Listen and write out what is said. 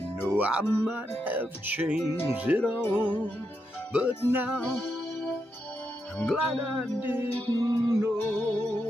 No, I might have changed it all, but now I'm glad I didn't know.